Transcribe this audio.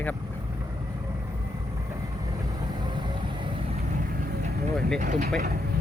ครับ โอ้ยเละตุ้มเป๊ะ